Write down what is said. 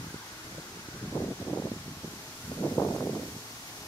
(no speech)